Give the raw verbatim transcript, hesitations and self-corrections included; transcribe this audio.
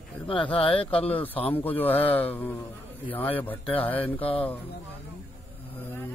इसमें ऐसा है, कल शाम को जो है यहाँ ये भट्टे है इनका।